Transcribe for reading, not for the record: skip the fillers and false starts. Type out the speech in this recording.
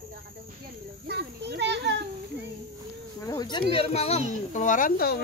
Bila hujan biar malam keluaran tuh.